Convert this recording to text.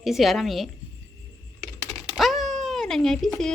พี่เสือทำอย่างนี้ ว้านั่นไงพี่เสือ